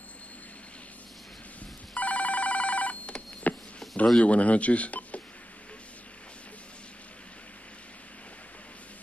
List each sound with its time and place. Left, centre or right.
2.0 s telephone bell ringing: left
3.8 s a sound: centre
4.2 s speech: left